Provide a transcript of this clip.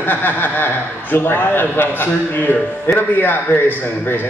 July of a certain year. It'll be out very soon, very soon.